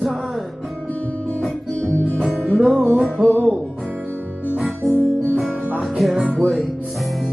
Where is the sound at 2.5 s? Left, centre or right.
Centre.